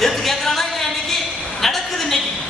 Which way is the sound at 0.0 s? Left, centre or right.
Centre.